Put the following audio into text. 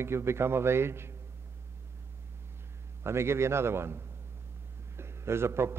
You've become of age? Let me give you another one. There's a